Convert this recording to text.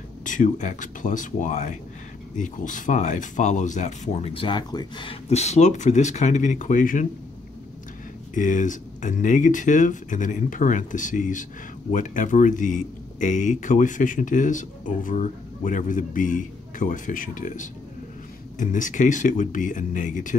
2x plus y equals 5 follows that form exactly. The slope for this kind of an equation is a negative, and then in parentheses, whatever the a coefficient is over whatever the b coefficient is. In this case, it would be a negative.